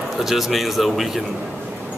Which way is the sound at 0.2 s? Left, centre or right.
Centre.